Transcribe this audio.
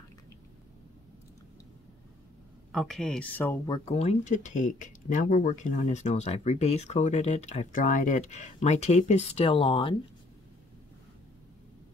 Okay, so we're going to take, now we're working on his nose. I've rebase coated it, I've dried it. My tape is still on.